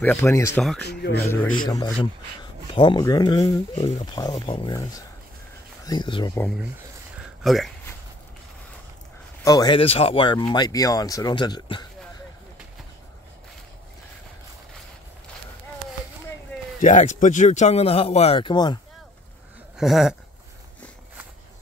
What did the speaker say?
We got plenty of stock. You guys are ready to come buy some pomegranates. Look at a pile of pomegranates. I think those are all pomegranates. Okay. Oh, hey, this hot wire might be on, so don't touch it. Jax, put your tongue on the hot wire. Come on. No.